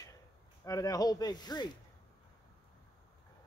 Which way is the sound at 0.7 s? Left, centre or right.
Left.